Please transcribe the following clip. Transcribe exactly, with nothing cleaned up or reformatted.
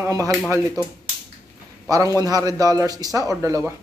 Ang mahal-mahal nito. Parang one hundred dollars isa or dalawa.